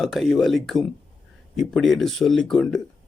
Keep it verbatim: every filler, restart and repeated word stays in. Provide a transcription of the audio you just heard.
கை வலிக்கும், இப்படி என்று சொல்லிக்கொண்டு.